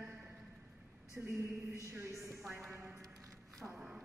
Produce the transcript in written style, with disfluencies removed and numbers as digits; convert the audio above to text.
To leave Cherise Vineland, father.